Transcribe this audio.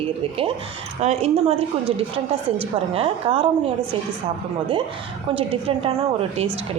செய்கிறதுக்கு இந்த மாதிரி கொஞ்சம் டிஃப்ரெண்ட்டாக செஞ்சு பாருங்கள். காராமணியோடு சேர்த்து சாப்பிடும்போது கொஞ்சம் டிஃப்ரெண்ட்டான ஒரு டேஸ்ட் கிடைக்கும்.